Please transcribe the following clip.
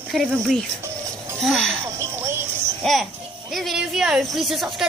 Can't even breathe. Yeah. This video, if you are, please do subscribe.